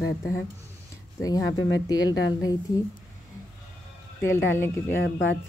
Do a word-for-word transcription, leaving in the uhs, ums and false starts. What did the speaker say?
रहता है। तो यहाँ पे मैं तेल डाल रही थी। तेल डालने के बाद।